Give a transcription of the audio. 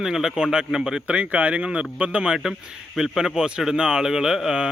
നിങ്ങളുടെ contact number, ഇത്രയും കാര്യങ്ങൾ നിർബന്ധമായിട്ടും വിൽപ്പന പോസ്റ്റ് ഇടുന്ന ആളുകൾ